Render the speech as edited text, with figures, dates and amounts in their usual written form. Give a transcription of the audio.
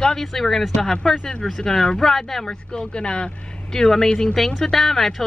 Obviously, we're gonna still have horses. We're still gonna ride them. We're still gonna do amazing things with them. I've told